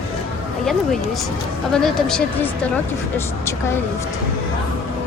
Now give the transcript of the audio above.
А я не боюсь. А вони там ще 300 років чекає ліфт.